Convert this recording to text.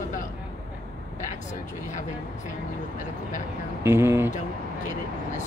About back surgery, having family with medical background, don't get it unless